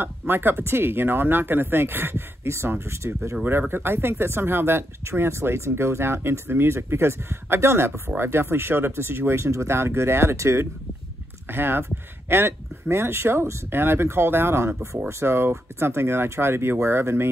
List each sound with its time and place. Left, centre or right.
0.3 s speech: right
3.4 s speech: right
11.5 s speech: right